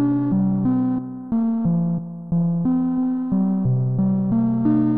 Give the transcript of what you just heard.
(no speech)